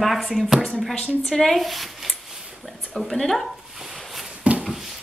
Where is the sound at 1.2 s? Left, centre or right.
Centre.